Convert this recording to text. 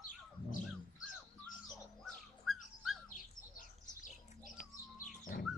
(no speech)